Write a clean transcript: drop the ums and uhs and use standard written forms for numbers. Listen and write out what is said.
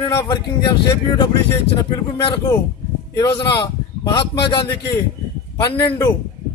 Union of working journalist APUWJ ఇచ్చిన పిలుపు మేరకు ఈ రోజున మహాత్మా గాంధీకి 12